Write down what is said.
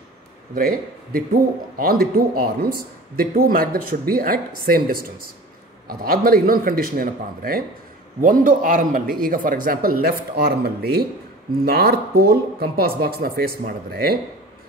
ಅಂದರೆ on the two arms the two magnet should be at same distance. ಅದಾದಮೇಲೆ ಇನ್ನೊಂದು condition ಏನಪ್ಪ ಅಂದರೆ, ಒಂದು ಆರ್ಮಲ್ಲಿ, ಈಗ for example left ಆರ್ಮಲ್ಲಿ north pole compass ಬಾಕ್ಸ್ನ face ಮಾಡಿದ್ರೆ.